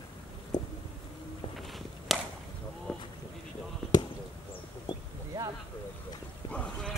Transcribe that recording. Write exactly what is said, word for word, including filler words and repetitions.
Is he up?